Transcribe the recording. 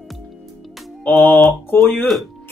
こういう。